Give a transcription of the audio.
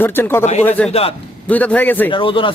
ধরছেন কতটুকু হয়েছে? দুই দাঁত। দুই দাঁত হয়ে গেছে। এটার ওজন।